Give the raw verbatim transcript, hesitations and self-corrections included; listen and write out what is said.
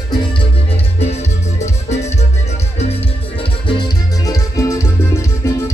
(no speech)